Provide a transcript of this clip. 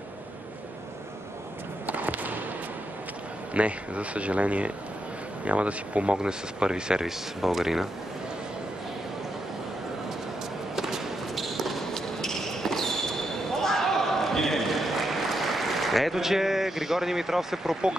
Не, за съжаление, няма да си помогне с първи сервис българина. Ето, че Григор Димитров се пропука.